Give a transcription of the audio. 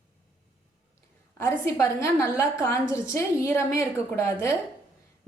அரிசி பாருங்க நல்லா காஞ்சிருச்சு, ஈரமே இருக்கக்கூடாது.